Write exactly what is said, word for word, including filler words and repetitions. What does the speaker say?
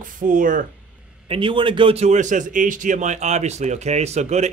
For, and you wanna go to where it says H D M I, obviously, okay? So go to